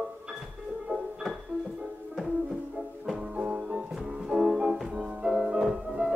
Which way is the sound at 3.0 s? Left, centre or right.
Centre.